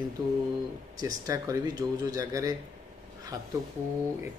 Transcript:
କିନ୍ତୁ ଚେଷ୍ଟା କରିବି ଯେଉଁ ଯେଉଁ ଜାଗାରେ ହାତକୁ।